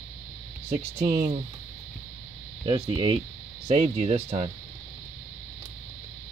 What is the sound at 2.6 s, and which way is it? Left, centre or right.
Speech, centre.